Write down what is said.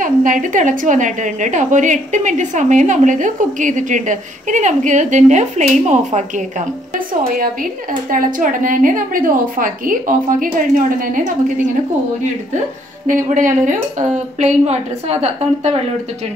നന്നായിട്ട് തിളച്ച് വന്നിട്ടുണ്ട് കേട്ടോ. അപ്പോൾ ഒരു 8 മിനിറ്റ് സമയം നമ്മളിത് കുക്ക് ചെയ്തിട്ടുണ്ട്. ഇനി നമുക്ക് ഇതിന്റെ ഫ്ലെയിം ഓഫാക്കിയേക്കാം. സോയാബീൻ തിളച്ച ഉടനെ തന്നെ നമ്മളിത് ഓഫാക്കി കഴിഞ്ഞ ഉടനെ തന്നെ നമുക്കിതിങ്ങനെ കോരിയെടുത്ത് ഇവിടെ ഞാനൊരു പ്ലെയിൻ വാട്ടർ, സാധാ തണുത്ത വെള്ളം എടുത്തിട്ടുണ്ട്.